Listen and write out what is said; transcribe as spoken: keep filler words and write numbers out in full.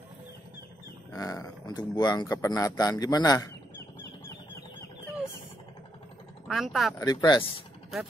Nah, untuk buang kepenatan gimana? Mantap. Refresh.